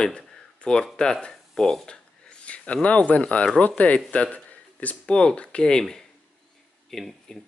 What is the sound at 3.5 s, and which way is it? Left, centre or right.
Speech, left.